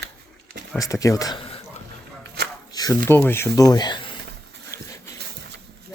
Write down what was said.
Ось такий от чудовий, чудовий.